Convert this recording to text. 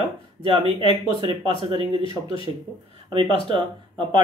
যে আমি এক বছরে 5000 ইংরেজি শব্দ শিখব, আমি 5টা।